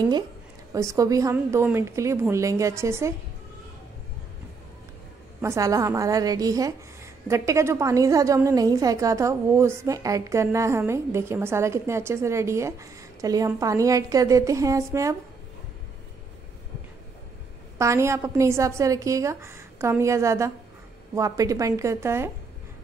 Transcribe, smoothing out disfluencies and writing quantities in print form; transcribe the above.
और इसको भी हम 2 मिनट के लिए भून लेंगे अच्छे से। मसाला हमारा रेडी है। गट्टे का जो पानी था जो हमने नहीं फेंका था वो उसमें ऐड करना है हमें। देखिए मसाला कितने अच्छे से रेडी है। चलिए हम पानी ऐड कर देते हैं इसमें। अब पानी आप अपने हिसाब से रखिएगा, कम या ज़्यादा वो आप पे डिपेंड करता है।